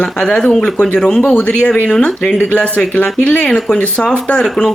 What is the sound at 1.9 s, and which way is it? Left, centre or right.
Speech, centre.